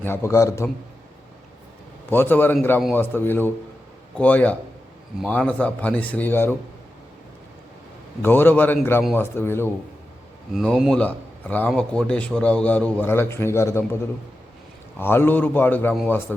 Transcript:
జ్ఞాపకార్థం పోచవరం గ్రామ వాస్తవ్యులు కోయ మానస ఫణిశ్రీ గారు, గౌరవరం గ్రామ వాస్తవ్యులు నోముల రామకోటేశ్వరరావు గారు, వరలక్ష్మి గారి దంపతులు, ఆళ్ళూరుపాడు గ్రామ వాస్తవ్యులు.